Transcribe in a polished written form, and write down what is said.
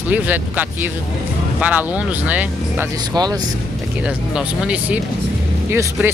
Livros educativos para alunos, né, das escolas aqui do nosso município. E os preços.